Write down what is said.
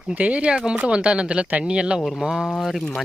இந்த ஏரியாவுக்கு மட்டும் வந்தால் அதில் தண்ணியெல்லாம் ஒரு மாதிரி.